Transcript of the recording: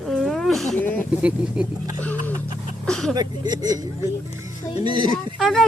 Nag-iibit. Ini. Ano?